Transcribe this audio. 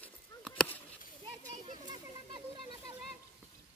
जैसे इसी तरह से लंबा दूर ना।